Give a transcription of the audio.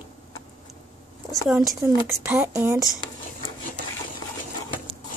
Let's go on to the next pet, and